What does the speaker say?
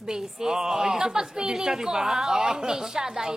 Basis. Oo, hindi Kapag feeling ko, siya, di ba? ha, oo, hindi siya dahil.